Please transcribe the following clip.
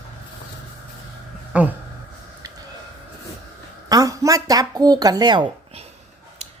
เอามาจับคู่กันแล้ว